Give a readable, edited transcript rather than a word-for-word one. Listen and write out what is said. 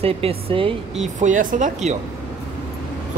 Pensei e foi essa daqui, ó.